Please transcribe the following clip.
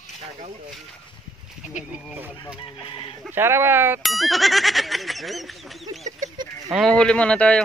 Shout out! Manguhuli muna tayo.